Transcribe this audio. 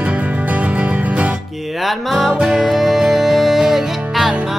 Get out of my way, get out of my